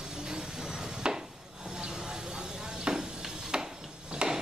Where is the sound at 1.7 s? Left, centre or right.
Right.